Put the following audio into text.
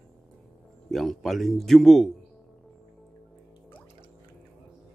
Yang paling jumbo.